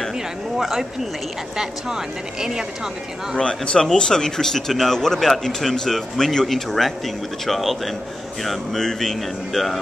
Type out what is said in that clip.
You know, more openly at that time than any other time of your life. Right, and so I'm also interested to know, what about in terms of when you're interacting with the child and, you know, moving and